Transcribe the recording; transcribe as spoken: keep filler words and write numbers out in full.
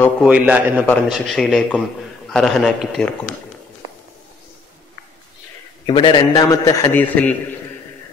നോക്കുകയില്ല എന്ന് പറഞ്ഞ ശിക്ഷയിലേക്കും അർഹനാക്കി തീർക്കും. ഇവിടെ രണ്ടാമത്തെ ഹദീസിൽ.